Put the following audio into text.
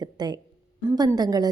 ಸಂಬಂಧಗಳಲ್ಲಿ.